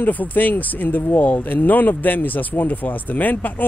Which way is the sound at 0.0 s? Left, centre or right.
Left.